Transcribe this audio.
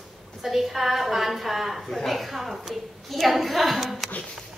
สวัสดีค่ะปานค่ะ สวัสดีค่ะ เกียงค่ะ